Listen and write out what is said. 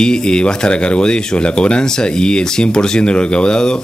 Y va a estar a cargo de ellos la cobranza y el 100% de lo recaudado.